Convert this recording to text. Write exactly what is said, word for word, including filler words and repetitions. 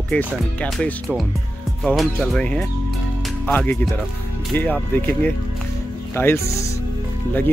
Location cafe stone. तो अब हम चल रहे हैं आगे की तरफ। ये आप देखेंगे टाइल्स लगी।